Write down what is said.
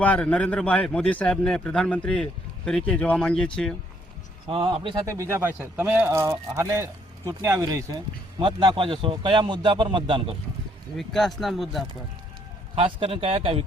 વાર નરેન્દ્રભાઈ મોદી સાહેબને પ્રધાનમંત્રી તરીકે જોવા માંગીએ છીએ. આપણી સાથે બીજા ભાઈ છે. તમે હાલે ચૂંટણી આવી રહી છે, મત નાખવા જશો, કયા મુદ્દા પર મતદાન કરશો? વિકાસના મુદ્દા પર. ખાસ કરીને કયા કયા?